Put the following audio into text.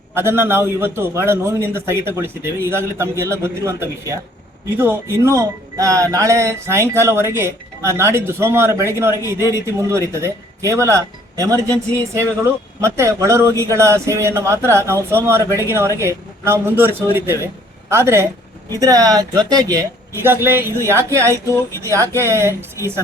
ಅದನ್ನು ನಾವು ಇವತ್ತು ಬಹಳ ನೋವಿನಿಂದ ಸ್ಥಗಿತಗೊಳಿಸಿದ್ದೇವೆ. ಈಗಾಗಲೇ ತಮಗೆಲ್ಲ ಗೊತ್ತಿರುವಂಥ ವಿಷಯ ಇದು. ಇನ್ನೂ ನಾಳೆ ಸಾಯಂಕಾಲವರೆಗೆ, ನಾಡಿದ್ದು ಸೋಮವಾರ ಬೆಳಗಿನವರೆಗೆ ಇದೇ ರೀತಿ ಮುಂದುವರಿತದೆ. ಕೇವಲ ಎಮರ್ಜೆನ್ಸಿ ಸೇವೆಗಳು ಮತ್ತು ಒಳರೋಗಿಗಳ ಸೇವೆಯನ್ನು ಮಾತ್ರ ನಾವು ಸೋಮವಾರ ಬೆಳಗಿನವರೆಗೆ ನಾವು ಮುಂದುವರಿಸುವರಿದ್ದೇವೆ. ಆದರೆ ಇದರ ಜೊತೆಗೆ ಈಗಾಗಲೇ ಇದು ಯಾಕೆ ಆಯಿತು, ಇದು ಯಾಕೆ ಈ